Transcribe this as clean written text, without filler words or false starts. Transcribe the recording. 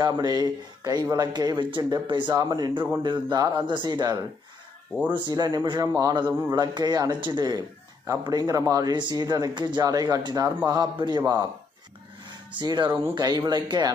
கை விளக்கை வச்சுண்டு பேசாமல் நின்று கொண்டிருந்தார் அந்த சீடர். ஒரு சில நிமிஷம் ஆனதும் விளக்கை அணைச்சிடு அப்படிங்கிற மாதிரி சீடனுக்கு ஜாடை காட்டினார் மகா பெரியவா. சீடரும் கைவிளக்கை